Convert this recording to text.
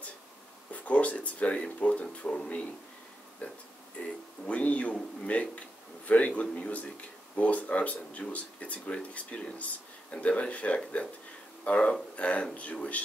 Of course, it's very important for me that when you make very good music, both Arabs and Jews, it's a great experience. And the very fact that Arab and Jewish.